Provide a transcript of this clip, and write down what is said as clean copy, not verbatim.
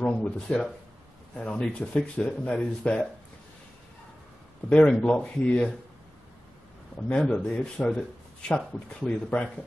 Wrong with the setup, and I need to fix it, and that is that the bearing block here, I mounted it there so that the chuck would clear the bracket.